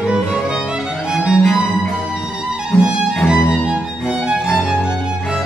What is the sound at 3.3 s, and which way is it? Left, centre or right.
Music, centre.